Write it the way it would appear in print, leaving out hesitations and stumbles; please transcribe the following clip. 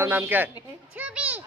नाम क्या है?